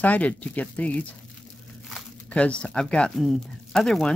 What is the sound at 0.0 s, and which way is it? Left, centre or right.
Speech, centre.